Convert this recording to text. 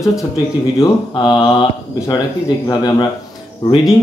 ছোট্ট একটি ভিডিও, বিষয়টা কি যে কীভাবে আমরা রিডিং।